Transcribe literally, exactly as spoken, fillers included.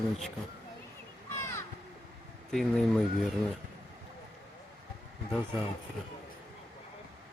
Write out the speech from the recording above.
Сонечко. Ти неймовірна. До завтра.